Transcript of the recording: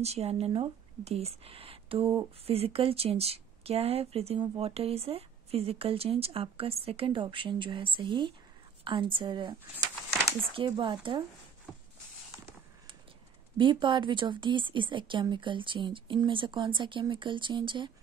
या none of these. तो physical change क्या है? Freezing of water is a physical change. आपका सेकंड ऑप्शन जो है सही आंसर है। इसके बाद B part, which of these is a chemical change? इनमें से कौन सा केमिकल चेंज है?